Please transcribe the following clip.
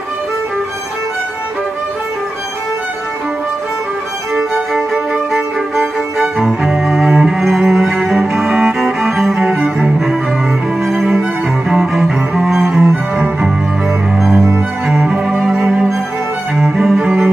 (no speech)